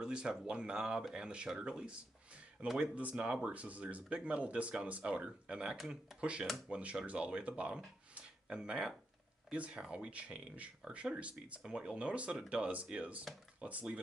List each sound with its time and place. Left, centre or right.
0.0 s speech: centre